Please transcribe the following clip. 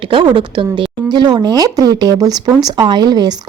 గా ఉడుకుతుంది. ఇందులోనే 3 టేబుల్ స్పూన్స్ ఆయిల్ వేసుకుని.